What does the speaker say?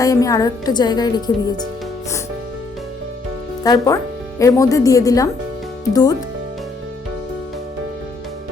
তাই আমি আরও একটা জায়গায় রেখে দিয়েছি। তারপর এর মধ্যে দিয়ে দিলাম দুধ।